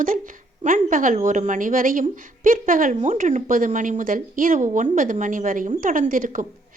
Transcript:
முதல் நண்பகல் 1 மணி வரையும், பிற்பகல் 3:30 மணி முதல் இரவு 9 மணி வரையும் தொடர்ந்திருக்கும்.